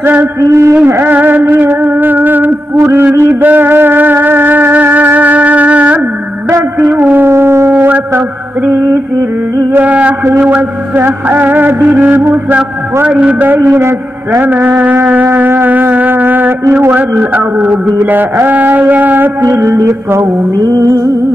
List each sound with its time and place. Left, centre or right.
0.0 s a sound: right
0.4 s mantra: right
0.8 s music: right
6.5 s a sound: right
11.0 s music: right
13.0 s a sound: centre
18.0 s music: right
19.4 s mantra: right
20.5 s music: right